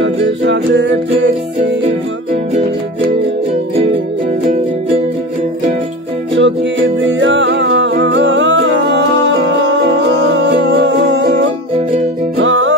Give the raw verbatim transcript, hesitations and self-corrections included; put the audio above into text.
সাধে সাধে ঠেকছি ফান্দে গো সখী দিয়া।